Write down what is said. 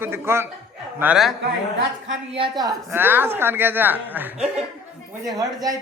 कोण नारे? काय खान याचा. आज खान घ्यायचा. म्हणजे हट जाय.